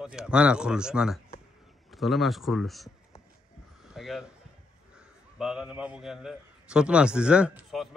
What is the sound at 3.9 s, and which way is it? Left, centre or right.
Speech, centre.